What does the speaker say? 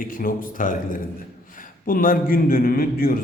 Ekinoks tarihlerinde. Bunlar gün dönümü diyoruz.